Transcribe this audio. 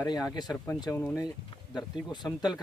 हमारे यहाँ के सरपंच हैं, उन्होंने धरती को समतल।